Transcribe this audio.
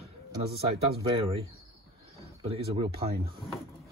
And as I say, it does vary, but it is a real pain.